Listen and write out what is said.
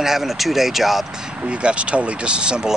Having a two-day job where you've got to totally disassemble.